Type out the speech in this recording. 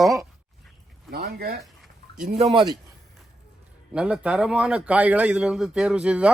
நாங்கள் இந்த மாதிரி நல்ல தரமான காய்களை இதிலிருந்து தேர்வு செய்து தான்.